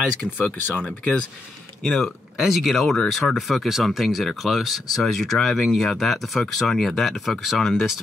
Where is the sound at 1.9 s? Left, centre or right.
Centre.